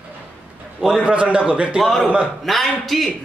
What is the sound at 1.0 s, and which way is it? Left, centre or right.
Speech, right.